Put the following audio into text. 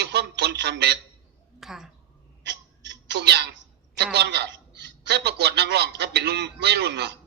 ความผลสำเร็จ ค่ะ ทุกอย่าง แต่ก่อนก็เคยประกวดนักร้องก็เป็นหนุ่มวัยรุ่นเนาะ